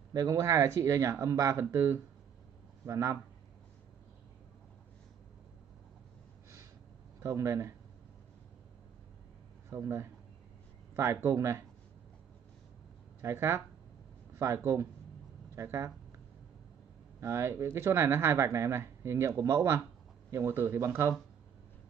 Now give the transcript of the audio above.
Đây có mỗi hai giá trị đây nhỉ, âm 3/4 và 5. 0 đây này. 0 đây. Phải cùng này. Trái khác. Phải cùng, trái khác. Đấy, cái chỗ này nó hai vạch này em này, thì nghiệm của mẫu mà, nghiệm của tử thì bằng 0.